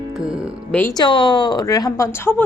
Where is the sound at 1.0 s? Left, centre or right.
Centre.